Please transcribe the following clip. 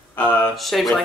Shaped like